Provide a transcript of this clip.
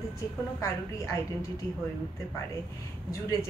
যে কোনো কারোরই আইডেন্টিটি হয়ে উঠতে পারে, জুড়ে।